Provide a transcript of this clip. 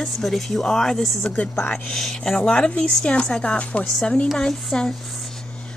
But if you are, this is a good buy. And a lot of these stamps I got for 79 cents.